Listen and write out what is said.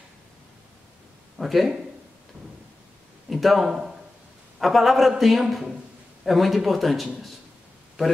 Ok? Então, a palavra tempo é muito importante nisso. Por